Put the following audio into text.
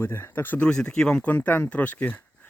Буде. Так що, друзі, такий вам контент трошки.